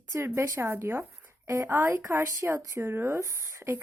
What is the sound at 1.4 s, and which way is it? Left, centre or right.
Speech, right.